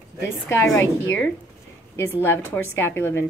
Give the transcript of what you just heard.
This guy right here is levator scapula.